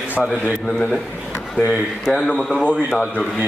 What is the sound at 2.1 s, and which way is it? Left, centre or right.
Speech, centre.